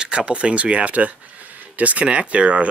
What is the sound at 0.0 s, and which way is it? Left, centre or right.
Speech, right.